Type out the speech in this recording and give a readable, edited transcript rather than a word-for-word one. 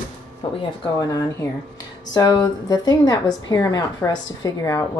What we have going on here. So the thing that was paramount for us to figure out